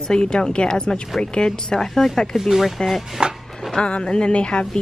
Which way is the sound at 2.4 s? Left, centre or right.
Centre.